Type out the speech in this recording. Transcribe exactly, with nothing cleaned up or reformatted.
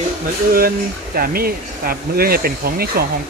มื้ออื่นจะมีแต่มื้ออื่นจะเป็นของในช่วงของ